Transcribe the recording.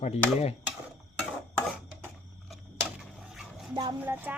อดีเลย ดำแล้วจ้า